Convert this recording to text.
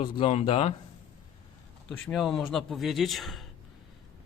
Rozgląda, to śmiało można powiedzieć,